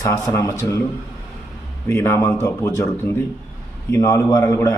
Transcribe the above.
సహస్రనామార్చనలు, 1000 నామాలతో పూజ జరుగుతుంది. ఈ 4 వారాలు కూడా.